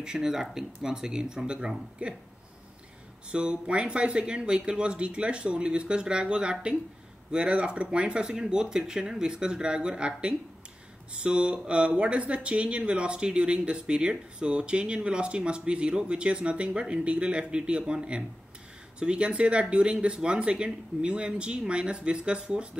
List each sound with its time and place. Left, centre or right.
0.0 s speech: centre
3.3 s speech: right